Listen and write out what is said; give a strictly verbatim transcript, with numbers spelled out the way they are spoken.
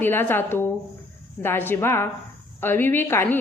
दिला जातो? दाजीबा अविवेकाने.